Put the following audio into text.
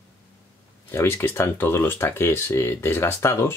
Ya veis que están todos los taqués desgastados.